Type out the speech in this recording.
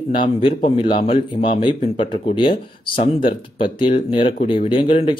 நாம் விருப்பம் இல்லாமல் இமாமை பின்பற்றக்கூடிய சந்தர்ப்பத்தில் நேரக்கூடிய விடயங்கள் என்று.